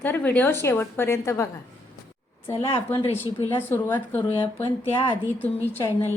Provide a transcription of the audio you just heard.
तर व्हिडिओ शेवटपर्यंत बघा. चला आपण रेसिपीला सुरुवात करूया, पण त्याआधी तुम्ही चॅनल.